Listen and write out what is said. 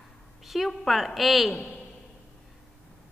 Pupil A.